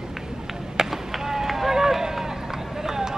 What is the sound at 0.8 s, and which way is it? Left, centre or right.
Run, centre.